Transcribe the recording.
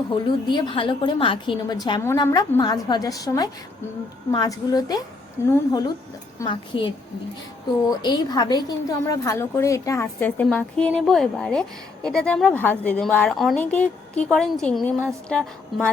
হলুদ দিয়ে ভালো করে মাখিয়ে নেবো, যেমন আমরা মাছ ভাজার সময় মাছগুলোতে নুন হলুদ মাখিয়ে দিই। তো এইভাবেই কিন্তু আমরা ভালো করে এটা আস্তে আস্তে মাখিয়ে নেব। এবারে এটাতে আমরা ভাজতে দেবো। আর অনেকে কী করেন, চিংড়ি মাছটা।